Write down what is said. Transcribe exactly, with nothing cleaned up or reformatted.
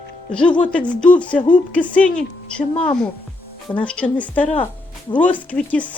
Животик здувся, губки сині. Чи мамо? Вона ще не стара, в розквіті.